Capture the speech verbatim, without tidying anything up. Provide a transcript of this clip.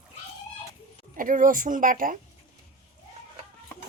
একটু রসুন বাটা।